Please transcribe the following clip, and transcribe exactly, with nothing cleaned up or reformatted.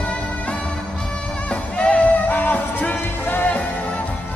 Yeah, I was dreaming.